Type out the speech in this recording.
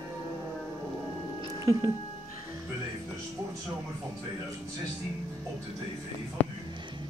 Beleef de sportzomer van 2016 op de tv van nu.